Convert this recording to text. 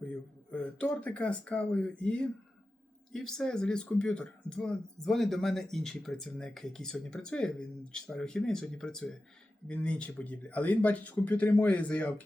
Поїв тортика з кавою і все, заліз в комп'ютер. Дзвонить до мене інший працівник, який сьогодні працює. Він четвер вихідний, сьогодні працює. Він в іншій будівлі. Але він бачить в комп'ютері мої заявки.